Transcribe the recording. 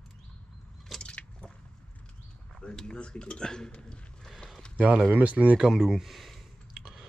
Já nevím, jestli někam jdu.